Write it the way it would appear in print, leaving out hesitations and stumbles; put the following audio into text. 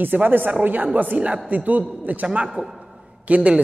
Y se va desarrollando así la actitud del chamaco. ¿Quién del